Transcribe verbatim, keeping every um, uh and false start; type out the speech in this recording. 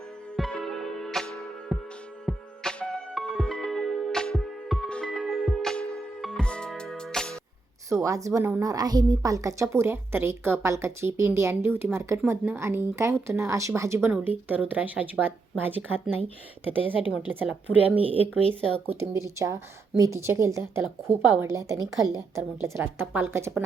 So आज बनवणार आहे मी पालकाच्या पुऱ्या. तर एक पालकाची पेंडी आणली होती मार्केटमधनं आणि काय होतं ना, अशी भाजी बनवली तर रुद्रांश अजिबात भाजी खात नाही, तर त्याच्यासाठी म्हटलं चला पुऱ्या मी एक वेळेस कोथिंबीरीच्या मेथीच्या केल्या, त्याला खूप आवडल्या, त्यांनी खाल्ल्या. तर म्हटलं चला आत्ता पालकाच्या पण.